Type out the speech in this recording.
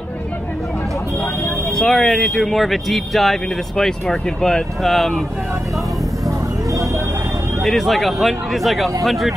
Sorry I didn't do more of a deep dive into the spice market, but it is like 100